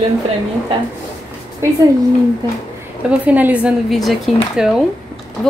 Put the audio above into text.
Olhando pra mim, tá? Coisa linda. Eu vou finalizando o vídeo aqui então. Vou